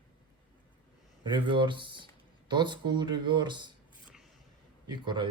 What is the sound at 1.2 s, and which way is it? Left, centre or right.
Speech, centre.